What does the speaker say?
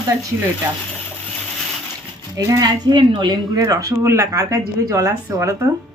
ছিল এটা। এখানে আছে নলেন গুড়ের রসগোল্লা। কার কার জিভে জল আসছে বলো তো?